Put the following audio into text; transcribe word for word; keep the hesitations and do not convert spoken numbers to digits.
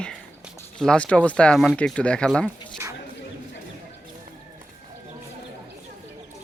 Last অবস্থায় আরমানকে একটু দেখালাম।